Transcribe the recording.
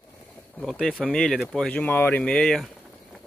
Voltei, família, depois de 1h30.